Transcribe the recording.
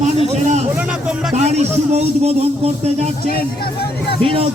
মানুষেরা তারই শুভ উদ্বোধন করতে যাচ্ছেন। বিনোদ।